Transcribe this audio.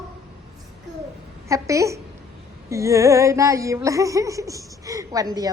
Good. Happy เย้ยหน้ายิ้มเลย วันเดียว